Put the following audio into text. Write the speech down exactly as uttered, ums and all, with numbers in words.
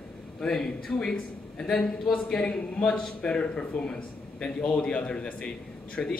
But then two weeks, and then it was getting much better performance than the, all the other, let's say, traditional.